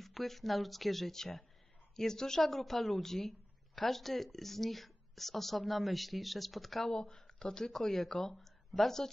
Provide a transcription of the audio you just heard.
Wpływ na ludzkie życie. Jest duża grupa ludzi, każdy z nich z osobna myśli, że spotkało to tylko jego, bardzo.